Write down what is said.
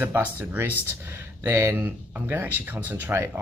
A busted wrist, then I'm going to actually concentrate